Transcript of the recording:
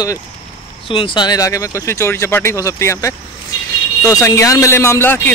सुनसान इलाके में कुछ भी चोरी चपाटी हो सकती है यहाँ पे। तो संज्ञान में ले मामला कि।